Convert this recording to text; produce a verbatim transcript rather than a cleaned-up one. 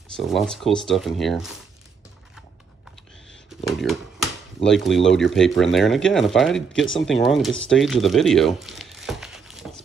So lots of cool stuff in here. Load your, likely load your paper in there. And again, if I get something wrong at this stage of the video, it's